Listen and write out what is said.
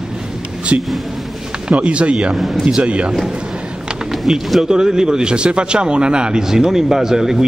Sì, no, Isaia. L'autore del libro dice: se facciamo un'analisi non in base alle guide